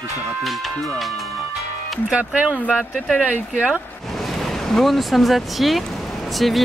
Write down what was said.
Peut faire appel que à. Donc après, on va peut-être aller à Ikea. Bon, nous sommes à Thiers. Thierville.